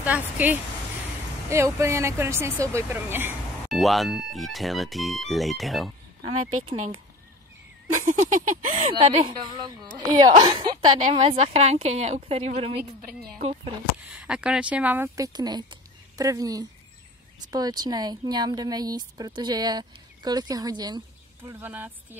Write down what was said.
Zastávky je úplně nekonečný souboj pro mě. One eternity later. Máme piknik. Tady do vlogu. Jo, tady je moje zachránkyně, u který budu mít kufry. A konečně máme piknik. První. Společný. Mňam, jdeme jíst, protože je, kolik je hodin? 11:30.